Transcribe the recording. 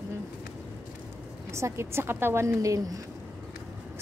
Sakit sa katawan din.